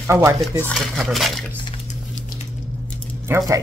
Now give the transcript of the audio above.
Oh, I bet this would cover like this. Okay.